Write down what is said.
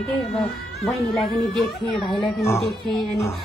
कि अब बहिनीलाई पनि देख्थेँ, भाइलाई पनि देख्थेँ अनि।